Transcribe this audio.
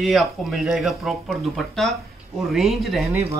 ये आपको मिल जाएगा प्रॉपर दुपट्टा और रेंज रहने वाली।